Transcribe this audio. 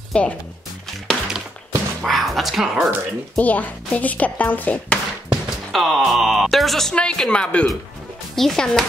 There. Wow, that's kind of hard, Raiden. Yeah, they just kept bouncing. Aw, there's a snake in my boot. You found that.